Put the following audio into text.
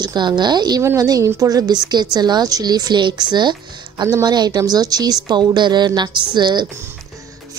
இருக்காங்க. ஈவன் வந்து imported biscuits எல்லாம், சில்லி ஃப்ளேக்ஸு அந்த மாதிரி ஐட்டம்ஸோ, cheese powder, nuts.